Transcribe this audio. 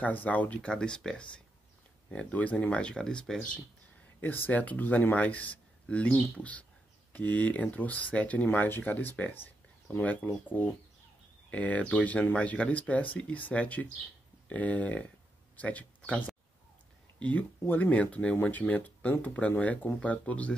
Casal de cada espécie, né? Dois animais de cada espécie, exceto dos animais limpos, que entrou 7 animais de cada espécie. Então Noé colocou 2 animais de cada espécie e 7 casais. E o alimento, né? O mantimento tanto para Noé como para todos.